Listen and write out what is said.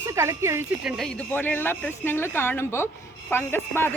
കലക്കി ഒഴിച്ചിട്ടുണ്ട്. ഇതുപോലെയുള്ള പ്രശ്നങ്ങൾ കാണുമ്പോൾ ഫംഗസ് ബാധ.